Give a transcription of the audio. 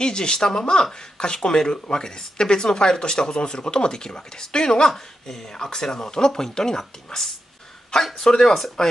維持したまま書き込めるわけです。で、別のファイルとして保存することもできるわけです。というのが、アクセラノートのポイントになっています。はい、それでは、